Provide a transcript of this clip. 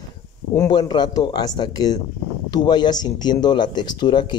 Un buen rato hasta que tú vayas sintiendo la textura que